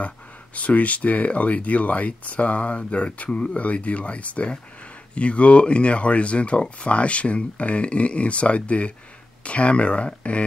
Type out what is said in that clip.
switch the LED lights. There are two LED lights there. You go in a horizontal fashion inside the camera.